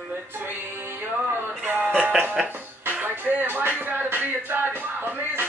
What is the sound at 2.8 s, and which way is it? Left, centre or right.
Music, right.